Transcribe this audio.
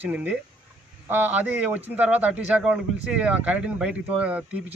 వచ్చింది. అది వచ్చిన తర్వాత అటవీ శాఖ వాళ్ళు పిలిచి ఆ కరడిని బయటికి తీపిచ్చిన.